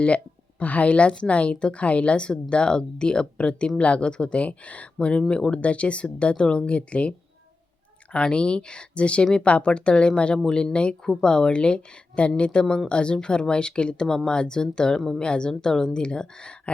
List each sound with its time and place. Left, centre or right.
0.6 s speech: left
8.1 s speech: centre